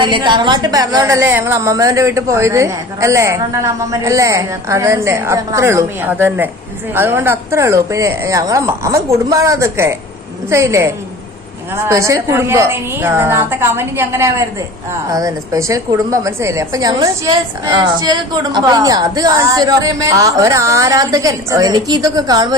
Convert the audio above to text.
തറവാട്ട് പറഞ്ഞോണ്ടല്ലേ ഞങ്ങൾ അമ്മമ്മേന്റെ വീട്ടിൽ പോയത്, അല്ലേ? അതുകൊണ്ടാണ് അമ്മമ്മേന്റെ അല്ലേ? വീട്ടിൽ പോയത്. അതന്നെ, അത്രേ ഉള്ളൂ. അതന്നെ, അതുകൊണ്ട് അത്രേ ഉള്ളൂ. പിന്നെ ഞങ്ങളെ മാമൻ കുടുംബമാണ് അതൊക്കെ, മനസ്സിലായില്ലേ? സ്പെഷ്യൽ കുടുംബം. ഇനി നാളത്തെ കമന്റ് അങ്ങനെ വരുത്. അതന്നെ, സ്പെഷ്യൽ കുടുംബം, മനസ്സിലായില്ലേ? അപ്പൊ ഞങ്ങള് സ്പെഷ്യൽ കുടുംബം. അപ്പൊ ഇനി അത് കാണിച്ചോ. ഒരാരാധകൻ എനിക്ക് ഇതൊക്കെ കാണുമ്പോ.